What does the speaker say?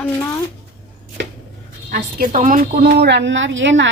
রান্না আজকে তেমন কোনো রান্নার ইয়ে নাই।